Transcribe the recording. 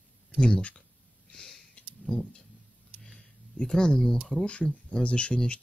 Немножко. Вот. Экран у него хороший, разрешение.